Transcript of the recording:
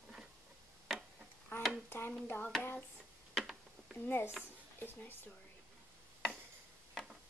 I'm Diamond Dollgals, and this is my story.